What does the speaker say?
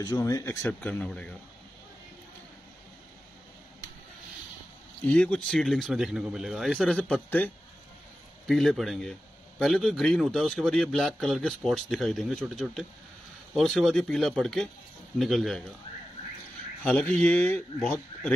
जो हमें एक्सेप्ट करना पड़ेगा। ये कुछ सीडलिंग्स में देखने को मिलेगा। इस तरह से पत्ते पीले पड़ेंगे। पहले तो ग्रीन होता है, उसके बाद ये ब्लैक कलर के स्पॉट्स दिखाई देंगे छोटे छोटे, और उसके बाद ये पीला पड़ के निकल जाएगा। हालांकि ये बहुत